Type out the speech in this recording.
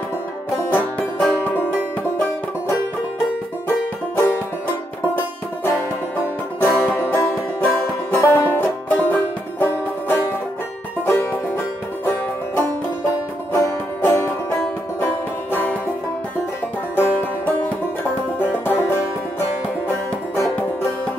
(no speech)